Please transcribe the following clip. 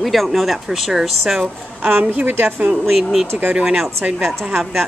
We don't know that for sure. So he would definitely need to go to an outside vet to have that